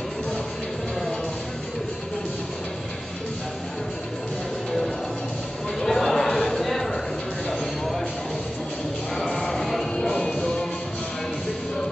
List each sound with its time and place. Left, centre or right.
5.8 s a sound: centre
9.3 s music: centre
10.1 s music: centre